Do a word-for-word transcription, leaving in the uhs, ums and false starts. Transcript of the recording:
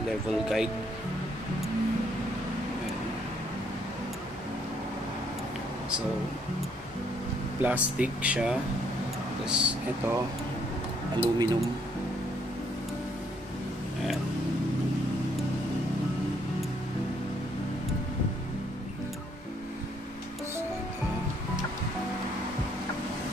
Level guide. Ayan. So, plastic siya. Tapos, ito, aluminum. Ayan. So, ito.